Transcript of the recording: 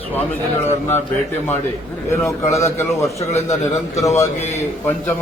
ಸ್ವಾಮೀಜಿಗಳನ್ನ ಭೇಟಿ ಮಾಡಿ, ಏನೋ ಕಳೆದ ಕೆಲವು ವರ್ಷಗಳಿಂದ ನಿರಂತರವಾಗಿ ಪಂಚಮ.